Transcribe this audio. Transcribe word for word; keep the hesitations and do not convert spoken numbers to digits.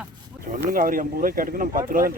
சொல்லுங்க, அவர் எண்பது ரூபாய் கேட்டுக்கு நம்ம பத்து ரூபா தான்.